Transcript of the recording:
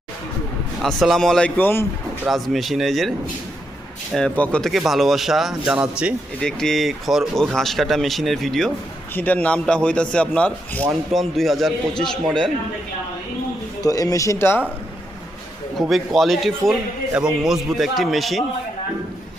আসসালামু আলাইকুম, রাজ মেশিনারিজের পক্ষ থেকে ভালোবাসা জানাচ্ছি। এটি একটি খড় ও ঘাস কাটা মেশিনের ভিডিও। মেশিনটার নামটা হইতাছে আপনার 1 টন 2025 মডেল। তো এই মেশিনটা খুবই কোয়ালিটিফুল এবং মজবুত একটি মেশিন।